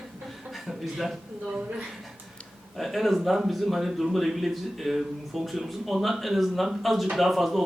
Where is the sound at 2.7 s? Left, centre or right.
Centre.